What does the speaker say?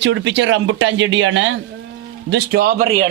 പിടിപ്പിച്ച റംബുട്ടാൻ ചെടിയാണ്. ഇത് സ്ട്രോബെറിയാണ്.